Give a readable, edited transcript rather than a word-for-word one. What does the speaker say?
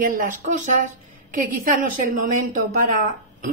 Las cosas, que quizá no es el momento para